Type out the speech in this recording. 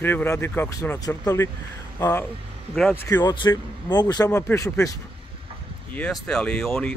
Kriv radi kako su nacrtali, a gradski oci mogu samo da pišu pismo. Jeste, ali oni